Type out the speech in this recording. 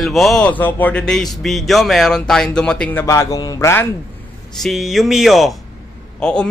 Kalbo. So for today's video, meron tayong dumating na bagong brand, si Umio o.